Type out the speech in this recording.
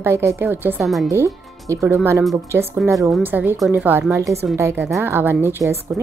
పైకి అయితే వచ్చేసామండి. ఇప్పుడు మనం బుక్ చేసుకున్న రూమ్స్ అవి కొన్ని ఫార్మాలిటీస్ ఉంటాయి కదా, అవన్నీ చేసుకుని.